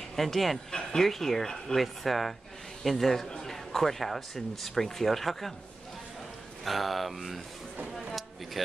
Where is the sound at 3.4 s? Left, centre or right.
Centre.